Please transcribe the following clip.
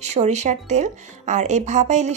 সরিষার তেল। আর এই ভাপা ইলিশ।